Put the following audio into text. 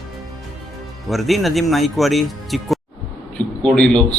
ವರದಿ ನದೀಂ ನಾಯ್ಕವಾಡಿ, ಚಿಕ್ಕೋಡಿ. ಚಿಕ್ಕೋಡಿ.